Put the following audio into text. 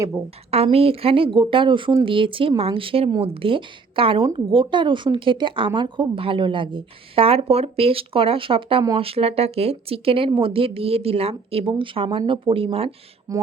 নেব। আমি এখানে গোটা রসুন দিয়েছি মাংসের মধ্যে, কারণ গোটা রসুন খেতে আমার খুব ভালো লাগে। তারপর পেস্ট করা সবটা মশলাটাকে চিকেনের মধ্যে দিয়ে দিলাম এবং সামান্য পরিমাণ।